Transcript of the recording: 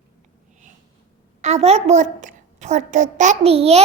আমার ফটোটা নিয়ে।